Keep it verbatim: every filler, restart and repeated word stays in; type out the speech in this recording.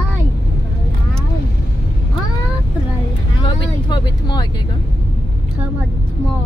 ហើយត្រូវហើយអូត្រូវហើយ ធ្វើពីធ្វើពីថ្មអីគេកូន? ធ្វើមកពីថ្ម។